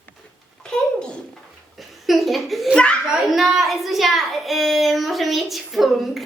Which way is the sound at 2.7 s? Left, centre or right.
Centre.